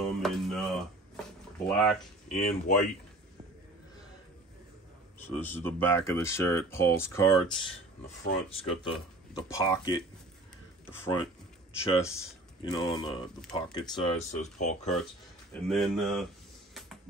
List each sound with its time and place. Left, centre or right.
0.0 s a sound: centre
1.7 s speech: centre
2.2 s speech: left
5.2 s speech: centre; by 14.8 s left
15.7 s speech: centre